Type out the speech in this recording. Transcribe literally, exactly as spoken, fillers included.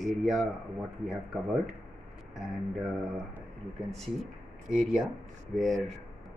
Area what we have covered, and uh, you can see area where.